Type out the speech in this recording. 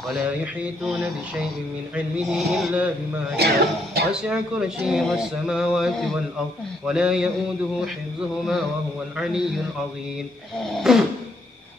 ولا يحيطون بشيء من علمه إلا بما شاء. وسع كرسيه السماوات والأرض ولا يؤوده حفظهما وهو العلي العظيم.